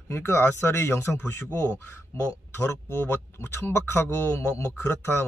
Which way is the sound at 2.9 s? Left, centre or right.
Left.